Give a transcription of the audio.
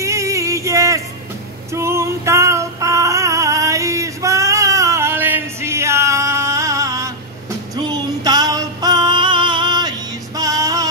Illes, junt al País Valencià, junt al País.